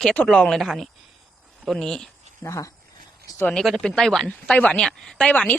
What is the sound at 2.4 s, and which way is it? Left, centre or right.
Speech, left.